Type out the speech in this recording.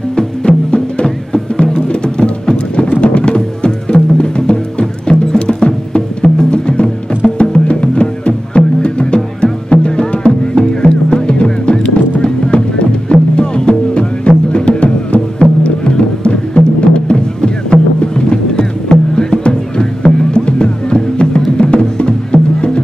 (no speech)